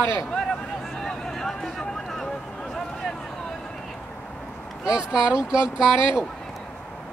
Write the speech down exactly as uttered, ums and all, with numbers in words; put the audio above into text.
Vezi că aruncă în careu.